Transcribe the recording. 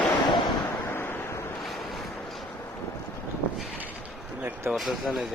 দেখতে পাচ্ছেন এই যে।